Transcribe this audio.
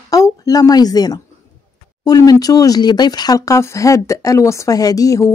أو لا مايزينا. والمنتوج اللي ضيف الحلقة في هاد الوصفة هذه هو.